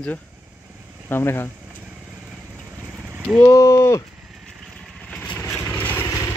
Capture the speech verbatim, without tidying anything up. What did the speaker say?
राम्रै खाल। ओ।